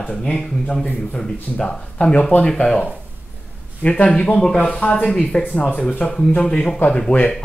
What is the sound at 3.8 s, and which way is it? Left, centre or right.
Speech, left.